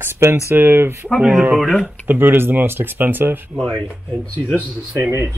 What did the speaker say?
Expensive? Probably the Buddha. The Buddha's the most expensive. And see, this is the same age.